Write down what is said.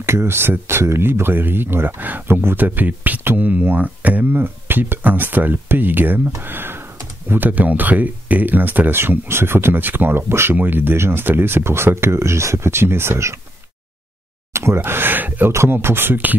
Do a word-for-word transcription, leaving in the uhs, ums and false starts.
Que cette librairie. Voilà. Donc vous tapez python moins m pip install pygame, vous tapez entrée et l'installation se fait automatiquement. Alors bah, chez moi il est déjà installé, c'est pour ça que j'ai ce petit message. Voilà. Autrement, pour ceux qui